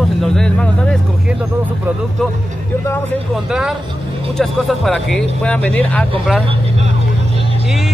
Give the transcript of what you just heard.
Los Reyes Magos están escogiendo todo su producto y ahorita vamos a encontrar muchas cosas para que puedan venir a comprar. Y